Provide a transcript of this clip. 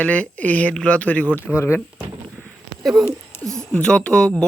এই হেডগুলো তৈরি করতে পারবেন এবং যত।